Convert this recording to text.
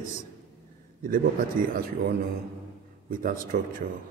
The Labour Party, as we all know, without structure.